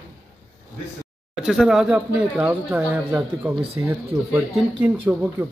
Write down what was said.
अच्छा सर, आज आपने एतराज़ उठाया है वज़ारत कौमी सेहत के ऊपर, किन किन शोबों के ऊपर?